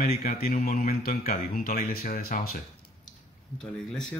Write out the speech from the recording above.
América tiene un monumento en Cádiz, junto a la iglesia de San José? Junto a la iglesia.